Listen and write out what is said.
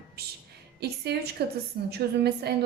XY3 katısının çözülmesi.